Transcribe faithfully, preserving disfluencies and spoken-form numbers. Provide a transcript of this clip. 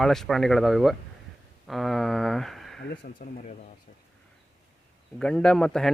ಭಾಳಷ್ಟು ಪ್ರಾಣಿಗಳದಾವ ಇವು. ಆ, ಅಲ್ಲಿ ಸಣ್ಣ ಸಣ್ಣ ಮರಿ ಅದಾವ ಸರ್. ಗಂಡ ಮತ್ತು ಹೆಣ್ಣು.